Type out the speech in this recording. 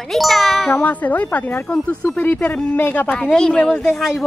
Bonita. ¿Qué vamos a hacer hoy? Patinar con tus super, hiper, mega patines nuevos de Haibo.